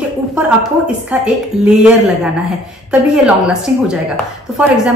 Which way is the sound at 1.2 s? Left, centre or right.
Centre.